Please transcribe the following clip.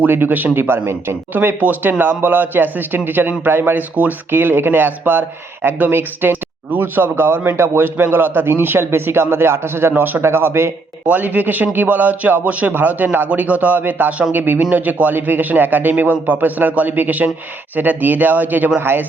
Education department. প্রথমে পোস্টের নাম বলা হচ্ছে Assistant Teacher in Primary School। Scale এখানে অ্যাজ পার একদম extant rules of Government of West Bengal, অর্থাৎ ইনিশিয়াল বেসিক আপনাদের 28,900 টাকা হবে। কোয়ালিফিকেশন কি বলা হচ্ছে? অবশ্যই ভারতের নাগরিক হতে হবে। তার সঙ্গে বিভিন্ন যে কোয়ালিফিকেশন, একাডেমিক এবং প্রফেশনাল কোয়ালিফিকেশন, সেটা দিয়ে দেওয়া হয়েছে, যেমন হায়ার।